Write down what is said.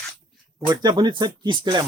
वरच्या फणीत साहेब 30 केळ्या.